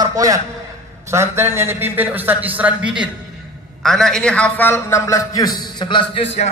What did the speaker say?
Poyan, pesantren yang dipimpin Ustadz Isran Bidin. Anak ini hafal 16 juz, 11 juz yang